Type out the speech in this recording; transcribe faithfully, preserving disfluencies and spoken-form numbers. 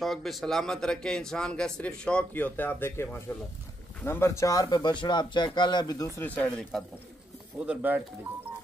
शौक भी सलामत रखे। इंसान का सिर्फ शौक ही होता है। आप देखें माशाल्लाह नंबर चार पे बछड़ा आप चेक कर लें। अभी दूसरी साइड दिखाता हूँ, उधर बैठ के दिखा।